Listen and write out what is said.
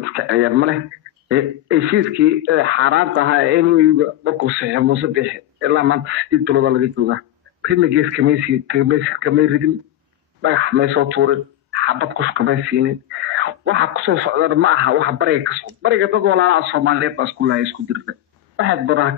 Iska celiyaan ma leh. Heshiiskii xaaraanta ahaa ee MOU-ga markuu saxiixay Muuse Biixi, ilaa maanta 8 biloodaa laga joogaa. Rina gees kamay ridin, dhagax may soo tuurin, xabad kush kamay siinin. Waxa kusoo socdana ma aha waxa bariga ka socda. Bariga dad walaalaha Soomaaliyeed baa isku laaya, isku dirta. Waxaad baraha.